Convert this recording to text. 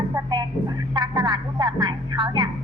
จะเป็นการตลาดรูปแบบใหม่เขาเนี่ย